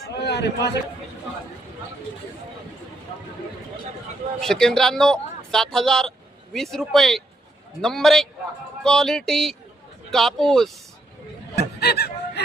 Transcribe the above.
शेतकरी मित्रांनो, 7020 रुपये, नंबर 1 क्वालिटी कापूस.